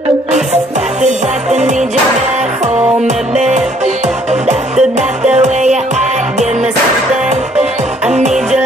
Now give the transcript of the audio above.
Doctor, doctor, need you back home, baby. Doctor, doctor, where you at? Give me something. I need your.